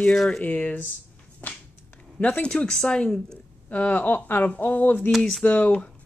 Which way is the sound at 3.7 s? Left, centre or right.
Left.